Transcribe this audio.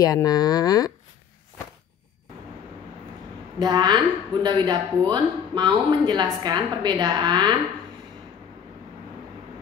Ya, Nak. Dan Bunda Wida pun mau menjelaskan perbedaan.